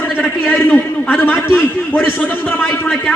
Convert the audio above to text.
കിടക്കുകയായിരുന്നു. അത് മാറ്റി ഒരു സ്വതന്ത്രമായിട്ടുള്ള.